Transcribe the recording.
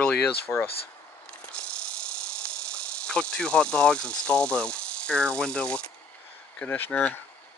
Really is for us. Cooked 2 hot dogs, installed a air window conditioner.